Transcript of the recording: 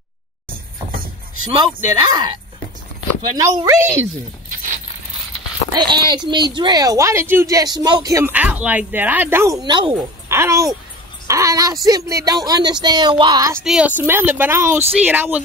Smoked it out for no reason. They asked me, Drell, why did you just smoke him out like that? I don't know. I simply don't understand why. I still smell it, but I don't see it. I was